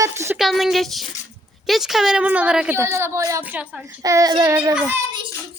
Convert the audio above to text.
Tutuklandın, geç. Geç kameraman olarak hadi. Videoda da böyle yapacağız sanki. Evet. Kamera değişiklik.